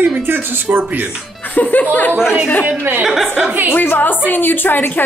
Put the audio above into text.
Even catch a scorpion. Oh my goodness. Okay. We've all seen you try to catch.